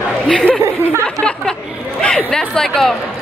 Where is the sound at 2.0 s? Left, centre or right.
Centre.